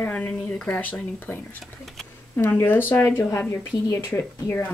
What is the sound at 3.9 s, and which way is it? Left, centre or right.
Speech, left.